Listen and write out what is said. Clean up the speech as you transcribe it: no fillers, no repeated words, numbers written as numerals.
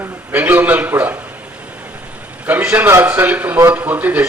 ಬೆಂಗಳೂರಿನಲ್ಲಿ ಕೂಡ ಕಮಿಷನರ್ ಆಫೀಸಲ್ಲಿ ತುಂಬಾ ಹೊತ್ತು ಕೂತಿದ್ದೆ.